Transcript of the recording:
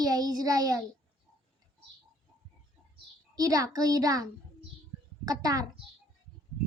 Israel, Iraq, Iran, Qatar.